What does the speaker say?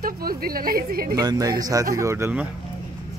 नयन दाईको साथीको होटलमा।